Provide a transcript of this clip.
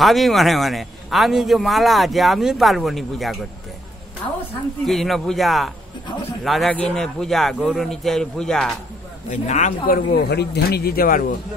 ভাবি মনে মনে আমি যে মালা আছে আমি পারবো নি পূজা করতে। কৃষ্ণ পূজা, রাধাকৃষ্ণের পূজা, গৌরনিতাইয়ের পূজা, ওই নাম করবো, হরিধ্বনি দিতে পারবো।